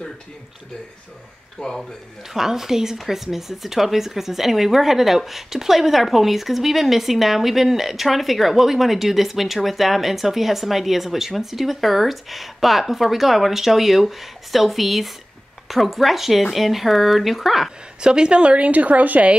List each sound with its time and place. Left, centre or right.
1.6 s speech: left
2.3 s a woman's voice: centre
18.0 s a woman's voice: centre